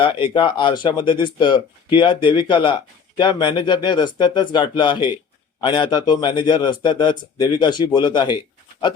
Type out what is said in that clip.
एका आरशामध्ये दिसतं की या देविकाला त्या मॅनेजरने रस्त्यातच गाठलं आहे आणि आता तो मॅनेजर रस्त्यातच देविकाशी बोलत आहे. आता.